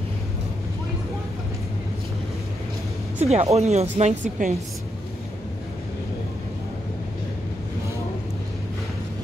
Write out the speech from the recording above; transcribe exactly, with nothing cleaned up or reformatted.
See their onions, ninety pence.